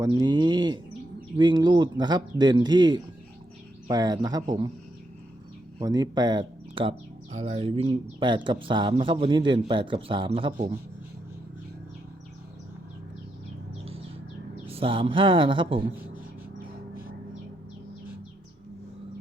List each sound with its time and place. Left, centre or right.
0.0 s a man's voice: centre
5.8 s a man's voice: centre
14.7 s a man's voice: right